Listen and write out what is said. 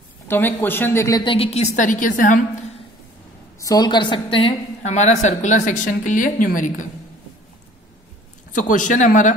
तो हम एक क्वेश्चन देख लेते हैं कि किस तरीके से हम सोल्व कर सकते हैं हमारा सर्कुलर सेक्शन के लिए numerical. So question है हमारा।